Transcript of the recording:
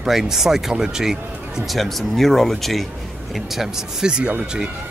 Explain psychology in terms of neurology, in terms of physiology.